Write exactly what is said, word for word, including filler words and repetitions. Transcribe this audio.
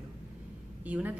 Y una